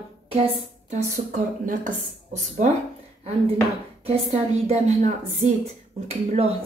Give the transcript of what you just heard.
كاس تاع السكر ناقص اصبع، عندنا كاس تاع ليدام هنا زيت ونكملوه.